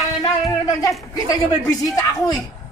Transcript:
Kita nyo may bisita ako eh.